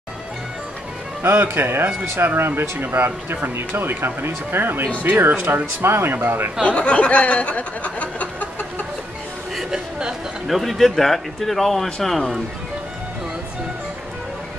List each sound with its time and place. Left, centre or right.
1.4 s speech: right
6.6 s speech: left
9.6 s a sound: centre
10.5 s speech: centre